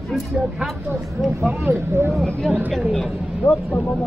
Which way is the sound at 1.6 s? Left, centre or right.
Right.